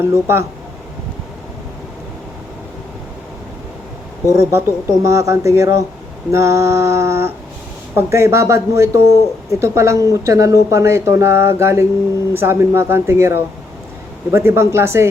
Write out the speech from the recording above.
Lupa. Puro bato ito mga kantingero na pagkaibabad mo ito palang mutya na lupa na ito na galing sa amin mga kantingero. Iba't ibang klase.